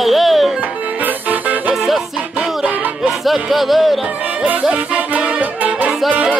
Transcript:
Esa cintura, esa cadera, esa cintura, esa cadera.